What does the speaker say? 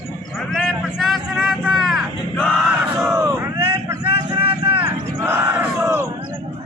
प्रशासनाचा, प्रशासनाचा.